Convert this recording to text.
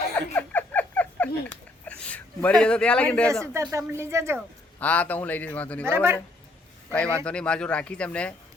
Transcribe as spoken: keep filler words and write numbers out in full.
મરી જશો ત્યાં લગીને રહેશો? મરી જશું તો તમે લઈ જજો. હા, તો હું લઈ જઈશ, વાંધો નહીં. બરાબર? બરાબર છે? કઈ વાંધો નહીં, મારે જો રાખી તમને.